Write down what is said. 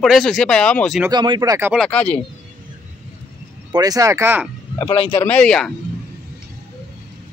Por eso, es que para allá vamos, sino que vamos a ir por acá, por la calle. Por esa de acá, por la intermedia.